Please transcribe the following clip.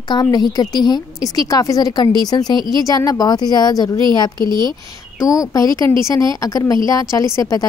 काम नहीं करती हैं। इसकी काफ़ी सारे कंडीशंस हैं, ये जानना बहुत ही ज़्यादा ज़रूरी है आपके लिए। तो पहली कंडीशन है, अगर महिला 40 से 45।